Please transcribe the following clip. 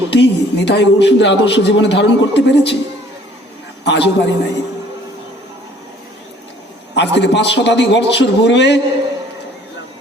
সত্যি নিতাই গৌরসুন্দর আদর্শ জীবনে ধারণ করতে পেরেছি? আজও পারি নাই। আজ থেকে 5 শতাধিক বৎসর পূর্বে।